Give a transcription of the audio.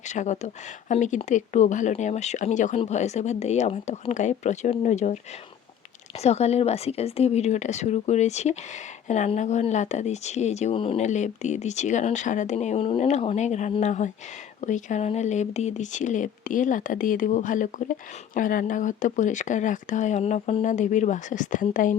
স্বাগত। আমি কিন্তু একটুও ভালো নেই। আমি যখন ভয়েস ওভার দিই আমার তখন গায়ে প্রচণ্ড জ্বর। সকালের বাসি কাজ দিয়ে ভিডিওটা শুরু করেছি। রান্নাঘর লাতা দিচ্ছি, এই যে উনুনে লেপ দিয়ে দিচ্ছি, কারণ সারাদিন এই উনুনে না অনেক রান্না হয়, ওই কারণে লেপ দিয়ে দিচ্ছি। লেপ দিয়ে লাতা দিয়ে দেবো ভালো করে। আর রান্নাঘর তো পরিষ্কার রাখতে হয়, অন্নপূর্ণা দেবীর বাসস্থান, তাই।